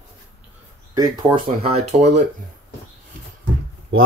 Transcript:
Big porcelain high toilet.